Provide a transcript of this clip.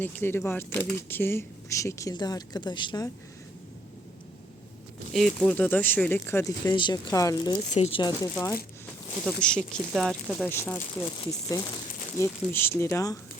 Renkleri var tabii ki. Bu şekilde arkadaşlar. Evet, burada da şöyle kadife jakarlı seccade var. Bu da bu şekilde arkadaşlar, fiyatı ise 70 lira.